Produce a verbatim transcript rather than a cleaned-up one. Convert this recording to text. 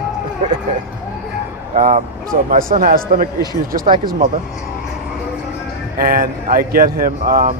Um, so my son has stomach issues just like his mother. And I get him um,